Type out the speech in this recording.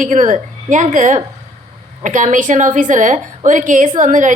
ഞങ്ങൾക്ക് commission officer ഒരു case തന്നു.